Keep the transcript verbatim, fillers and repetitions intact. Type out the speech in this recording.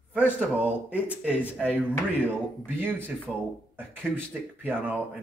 First of all, it is a real beautiful acoustic piano.